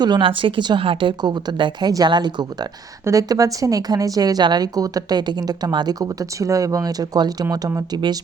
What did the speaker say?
চলুন আজকে কিছু হাটের কবুতর দেখাই, জালালি কবুতর। তো দেখতে পাচ্ছেন এখানে যে জালালি কবুতরটা, এটা কিন্তু একটা মাদি কবুতর ছিল এবং এটার কোয়ালিটি মোটামুটি বেশ।